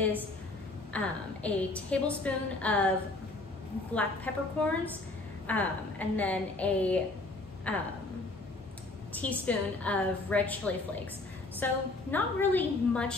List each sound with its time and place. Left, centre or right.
0.9 s a woman's voice: centre
3.9 s a woman's voice: centre
9.1 s a woman's voice: centre
11.6 s a woman's voice: centre